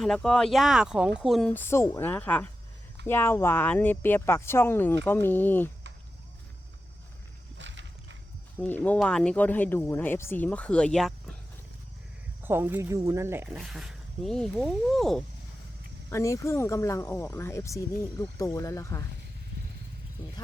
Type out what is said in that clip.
แล้วก็หญ้าของคุณสุนะคะ หญ้าหวานเนเปียปักช่องหนึ่งก็มี นี่เมื่อวานนี้ก็ให้ดูนะ FC มะเขือยักษ์ ของยูยูนั่นแหละนะคะ นี่โห อันนี้เพิ่งกำลังออกนะ FC นี่ลูกโตแล้วล่ะค่ะ นี่ถ้า